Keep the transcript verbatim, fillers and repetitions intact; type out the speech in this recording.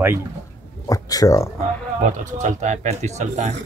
भाई। अच्छा। हाँ, बहुत अच्छा चलता है, पैंतीस चलता है।